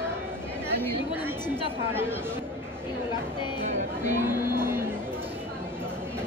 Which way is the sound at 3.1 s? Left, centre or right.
Centre.